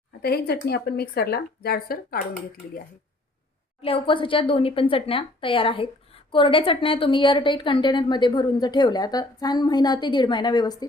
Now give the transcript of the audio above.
आता ही चटणी आपण मिक्सरला जाडसर काढून घेतलेली आहे. आपल्या उपवासाच्या दोन्ही पण चटण्या तयार आहेत. कोरड्या चटण्या तुम्ही एअरटाईट कंटेनरमध्ये भरून जर ठेवल्या तर छान महिना ते 1.5 महिना व्यवस्थित.